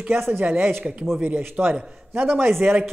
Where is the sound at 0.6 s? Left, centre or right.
Right.